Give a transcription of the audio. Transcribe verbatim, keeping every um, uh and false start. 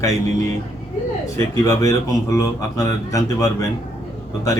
কাহিনী নিয়ে, সে কিভাবে এরকম হলো আপনারা জানতে পারবেন। তো তার।